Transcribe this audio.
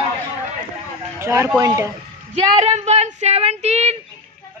4 point है। JRM 1 17।